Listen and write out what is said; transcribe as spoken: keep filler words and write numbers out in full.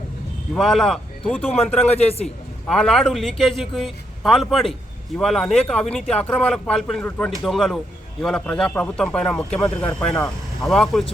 ఇవాళ తూతూ మంత్రంగా చేసి ఆనాడు లీకేజీకి పాల్పడి ఇవాళ అనేక అవినీతి అక్రమాలకు పాల్పడినటువంటి దొంగలు ఇవాళ ప్రజాప్రభుత్వం పైన, ముఖ్యమంత్రి గారి పైన అవాకులు.